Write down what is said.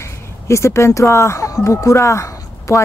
Este pentru a bucura poate.